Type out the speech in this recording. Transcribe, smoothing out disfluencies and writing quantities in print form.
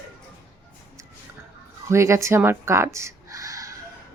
হয়ে গেছে আমার কাজ।